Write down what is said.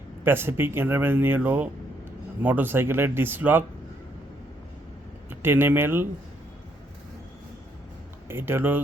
Pacific enterprise নিয়ে এলো মোটরসাইকেলের ডিসলক 10 ml। এটা হলো।